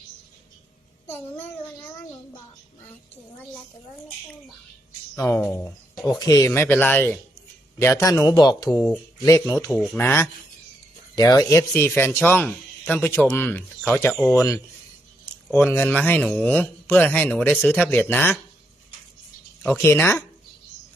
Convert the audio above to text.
แต่หนูไม่รู้นะว่าหนูบอกมากี่งวดแล้วแต่ว่าไม่ต้องบอก โอ้โอเคไม่เป็นไร เดี๋ยวถ้าหนูบอกถูกเลขหนูถูกนะ เดี๋ยว FC แฟนช่องท่านผู้ชมเขาจะโอนเงินมาให้หนู เพื่อให้หนูได้ซื้อแท็บเล็ตนะ โอเคนะ